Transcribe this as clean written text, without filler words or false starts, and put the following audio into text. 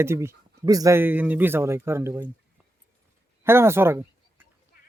ती बी भिजलाय, यांनी भिजावलाय करंट बाई. हाय का ना स्वरा?